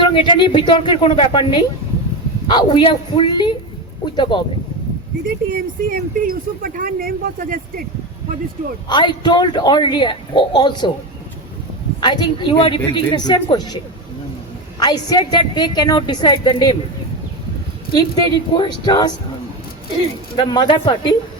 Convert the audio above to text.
সুতরাং এটা নিয়ে বিতর্কের কোনো ব্যাপার নেই। We are fully with the government. Didi, TMC MP Yusuf Pathan name was suggested for this road. I told earlier also. I think you are repeating the same question. I said that they cannot decide the name. If they request us, the mother party,